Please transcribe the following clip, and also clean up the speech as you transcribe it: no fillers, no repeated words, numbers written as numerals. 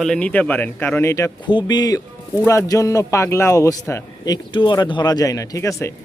হলে নিতে পারেন, কারণ এটা খুবই উড়ার জন্য পাগলা অবস্থা, একটু ওরা ধরা যায় না, ঠিক আছে।